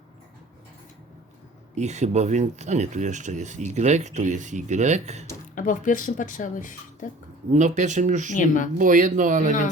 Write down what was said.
I chyba więc. A nie, tu jeszcze jest Y, tu jest Y. A bo w pierwszym patrzałeś, tak? No w pierwszym już Nie ma. było jedno, ale No.